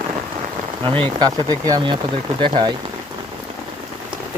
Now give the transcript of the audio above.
আমি কাছে থেকে আমি আপনাদের একটু দেখাই।